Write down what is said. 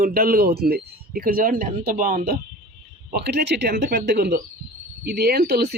డల్గా అవుతుంది. ఇక్కడ చూడండి ఎంత బాగుందో, ఒకటే చెట్టు ఎంత పెద్దగా ఉందో. ఇది ఏం తులసి?